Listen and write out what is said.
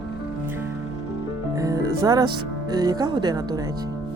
Зараз яка година, до речі?